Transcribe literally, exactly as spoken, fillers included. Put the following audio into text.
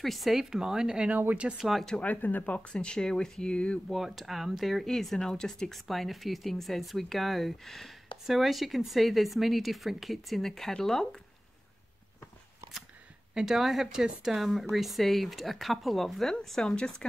Received mine, and I would just like to open the box and share with you what um, there is, and I'll just explain a few things as we go. So as you can see, there's many different kits in the catalogue, and I have just um, received a couple of them, so I'm just going